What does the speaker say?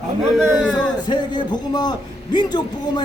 그래서 세계 복음화, 민족 복음화.